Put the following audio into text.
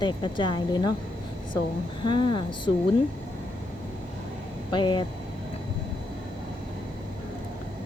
ตกกระจายเลยเนาะ2508